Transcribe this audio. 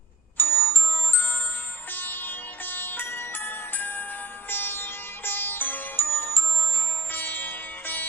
(no speech)